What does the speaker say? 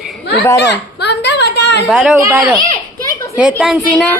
ઉભા રહો, ઉભા રહો, ઉભા રહો. હેતાંશીના.